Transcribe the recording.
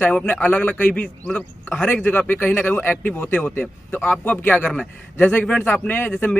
Time अपने अलग अलग कहीं भी, मतलब हर एक जगह पे कहीं ना कहीं वो एक्टिव होते होते हैं। तो आपको अब क्या करना है, जैसे कि फ्रेंड्स आपने जैसे